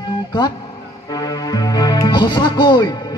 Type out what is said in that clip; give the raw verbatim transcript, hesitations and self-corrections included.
নৌকাত সঁচাকৈ।